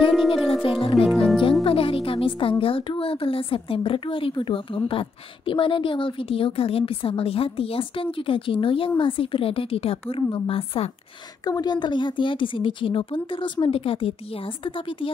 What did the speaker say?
Dan ini adalah trailer Naik Ranjang pada hari Kamis tanggal 12 September 2024, di mana di awal video kalian bisa melihat Tias dan juga Gino yang masih berada di dapur memasak. Kemudian terlihat ya di sini Gino pun terus mendekati Tias, tetapi Tias